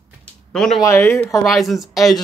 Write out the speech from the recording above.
No wonder why Horizon's Edge